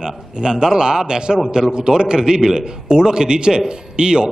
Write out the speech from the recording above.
Ed andare là ad essere un interlocutore credibile, uno che dice: io